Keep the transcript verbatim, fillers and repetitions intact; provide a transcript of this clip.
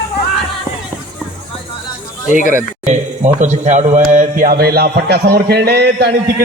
एक रन. महत्वाचे खेळाडू आहेत. यावेळेला फटका समोर खेळलेत आणि तिकडे.